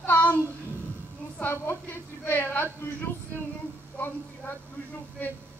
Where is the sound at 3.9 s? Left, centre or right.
Left.